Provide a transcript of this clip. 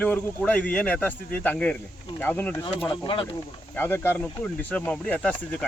ಇಲ್ಲಿವರೆಗೂ ಕೂಡ ಇದು ಏನು ಯಥಾಸ್ಥಿತಿ ಐತೆ ಹಂಗೆ ಇರಲಿ, ಯಾವುದನ್ನು ಡಿಸ್ಟರ್ಬ್ ಮಾಡಕ್ ಹೋಗ್ಬೇಡಿ. ಯಾವುದೇ ಕಾರಣಕ್ಕೂ ಡಿಸ್ಟರ್ಬ್ ಮಾಡ್ಬಿಡಿ, ಯಥಾಸ್ಥಿತಿ.